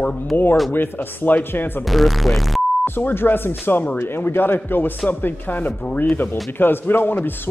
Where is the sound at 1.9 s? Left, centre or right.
Centre.